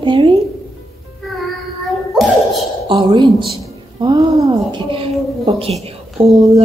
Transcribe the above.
Berry? Orange. Orange. Oh, okay. Okay. All.